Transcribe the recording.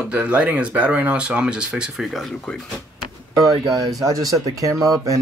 The lighting is bad right now, so I'm gonna just fix it for you guys real quick. Alright guys, I just set the camera up and